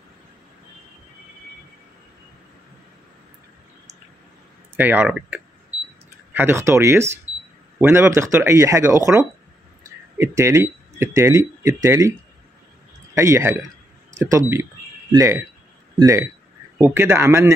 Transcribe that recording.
اي Arabic. هتختار yes، وهنا بقى بتختار اي حاجة أخرى، التالي التالي التالي، اي حاجة، التطبيق، لا لا. وبكده عملنا.